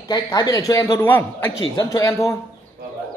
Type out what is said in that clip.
Cái bên này cho em thôi đúng không? Anh chỉ dẫn cho em thôi.